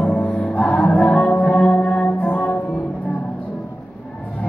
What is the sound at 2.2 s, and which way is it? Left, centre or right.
Music, left.